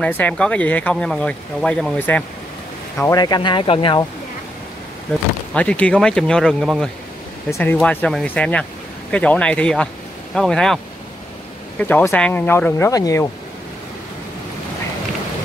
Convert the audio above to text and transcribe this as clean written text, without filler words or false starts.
Này xem có cái gì hay không nha mọi người, rồi quay cho mọi người xem. Hậu ở đây canh hai cần nha Hậu. Được. Ở trên kia có mấy chùm nho rừng rồi mọi người. Để sang đi qua cho mọi người xem nha. Cái chỗ này thì đó mọi người thấy không? Cái chỗ sang nho rừng rất là nhiều.